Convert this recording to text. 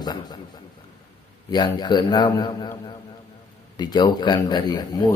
Yang keenam, dijauhkan dari